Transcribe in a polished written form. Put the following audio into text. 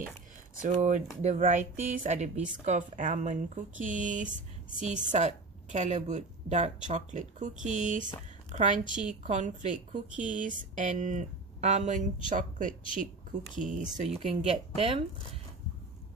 So the varieties ada Biscoff almond cookies, sea salt Callebaut dark chocolate cookies, crunchy cornflake cookies, and almond chocolate chip cookies. So you can get them.